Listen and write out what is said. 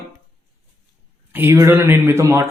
ఈ వీడియోలో నేను మీతో.